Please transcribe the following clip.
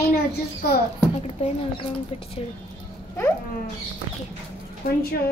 చూసుకో. అక్కడ పైన డ్రోన్ పెట్టించాడు. కొంచెం.